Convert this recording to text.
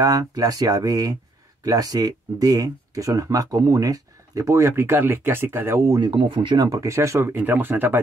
A, clase AB, clase D, que son las más comunes. Después voy a explicarles qué hace cada uno y cómo funcionan, porque ya eso entramos en la etapa de